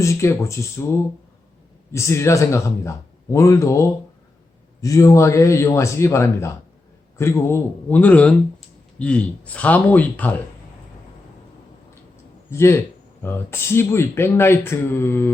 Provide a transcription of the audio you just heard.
손쉽게 고칠 수 있으리라 생각합니다. 오늘도 유용하게 이용하시기 바랍니다. 그리고 오늘은 이 3528 이게 TV 백라이트.